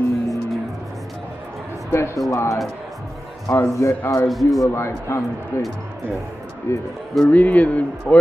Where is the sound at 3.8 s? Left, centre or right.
Left.